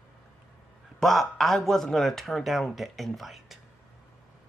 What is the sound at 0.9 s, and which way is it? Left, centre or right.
Speech, centre.